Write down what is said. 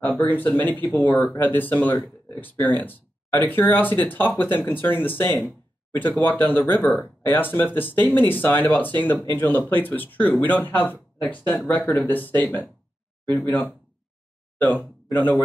Brigham said many people had this similar experience. I had a curiosity to talk with him concerning the same. We took a walk down to the river. I asked him if the statement he signed about seeing the angel in the plates was true. We don't have an extant record of this statement. We don't know.